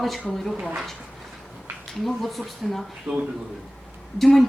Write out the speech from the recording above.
Лавочка, ларек, лавочка. Ну вот, собственно, Что вы предлагаете?